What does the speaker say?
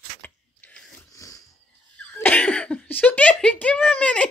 She'll get it. Give her a minute.